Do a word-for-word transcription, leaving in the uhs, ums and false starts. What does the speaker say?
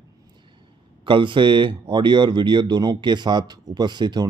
कल से ऑडियो और वीडियो दोनों के साथ उपस्थित होना।